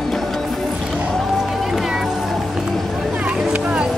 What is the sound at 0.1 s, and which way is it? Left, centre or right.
Music, centre.